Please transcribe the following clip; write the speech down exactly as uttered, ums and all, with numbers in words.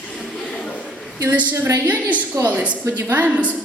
І лише в районній школи, сподіваємось,